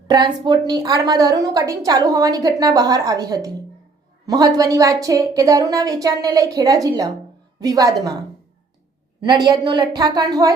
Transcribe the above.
ટ્રાન્સપોર્ટની આડમાં દારૂનું cutting ચાલુ હોવાની ઘટના બહાર આવી હતી. મહત્વની વાત છે કે દારૂના વેચાણને લઈ ખેડા જિલ્લા વિવાદમાં. નડિયાદનો લઠ્ઠાકાંડ હોય.